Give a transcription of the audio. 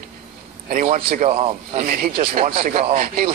And he wants to go home. I mean, he just wants to go home.